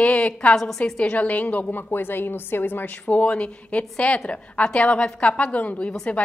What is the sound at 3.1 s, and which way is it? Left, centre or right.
A woman's voice, left.